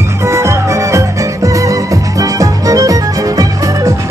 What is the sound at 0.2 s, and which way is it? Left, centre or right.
Music, right.